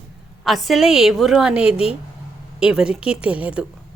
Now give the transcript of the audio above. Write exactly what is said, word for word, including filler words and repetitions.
అసలే ఎవరు అనేది ఎవరికీ తెలియదు.